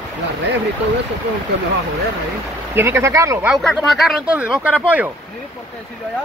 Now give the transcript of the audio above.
La refri y todo eso, todo que me va a joder ahí. Tiene que sacarlo, va a buscar cómo sacarlo entonces, va a buscar apoyo. Sí, porque si yo allá.